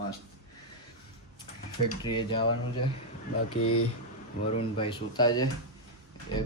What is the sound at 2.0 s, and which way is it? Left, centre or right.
Speech, centre.